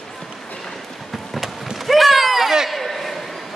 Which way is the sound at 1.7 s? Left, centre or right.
Centre.